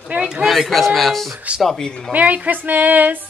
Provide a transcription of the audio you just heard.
Merry Christmas. Merry Christmas. Stop eating, Mom. Merry Christmas.